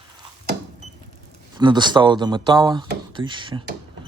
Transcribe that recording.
Не достало до метала. 1000.